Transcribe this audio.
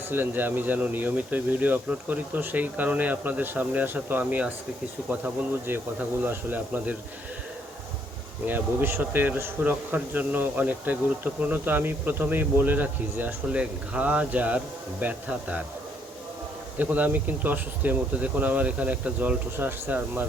ছিলেন যে আমি যেন নিয়মিত ভিডিও আপলোড করি, তো সেই কারণে আপনাদের সামনে আসা। তো আমি আজকে কিছু কথা বলবো, যে কথাগুলো আসলে আপনাদের ভবিষ্যতের সুরক্ষার জন্য অনেকটাই গুরুত্বপূর্ণ। তো আমি প্রথমেই বলে রাখি যে আসলে ঘা যার ব্যথা তার। দেখুন, আমি কিন্তু অসুস্থ এই মুহূর্তে। দেখুন, আমার এখানে একটা জল ঠোসা আসছে, আমার।